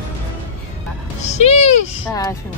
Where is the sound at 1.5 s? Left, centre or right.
Centre.